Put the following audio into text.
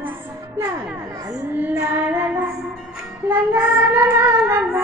ला ला ला ला ला ला ला ला।